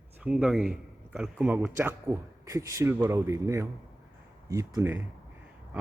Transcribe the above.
상당히 깔끔하고 작고 퀵실버라고 되어 있네요. 이쁘네.